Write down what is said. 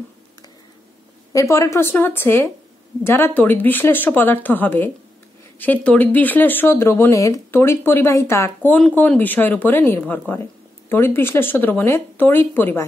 এরপরের প্রশ্ন হচ্ছে, যারা তড়িৎ বিশ্লেষ্য পদার্থ হবে সেই তড়িৎ বিশ্লেষ্য দ্রবণের তড়িৎ পরিবাহিতা কোন কোন বিষয়ের উপরে নির্ভর করে? তড়িৎ বিশ্লেষ্য দ্রবণের তড়িৎ পরিবাহিতা।